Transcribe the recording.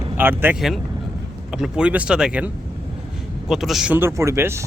আর দেখেন আপনি পরিবেশটা দেখেন কতটা সুন্দর পরিবেশ।